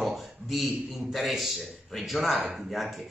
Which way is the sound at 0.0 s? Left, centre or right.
Centre.